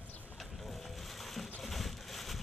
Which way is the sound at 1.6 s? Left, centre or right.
Centre.